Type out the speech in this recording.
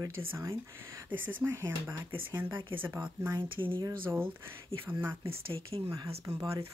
Design. This is my handbag. This handbag is about 19 years old, if I'm not mistaken. My husband bought it.